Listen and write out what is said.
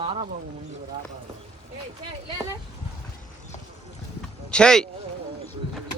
చేయి.